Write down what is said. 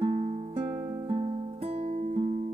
(no speech)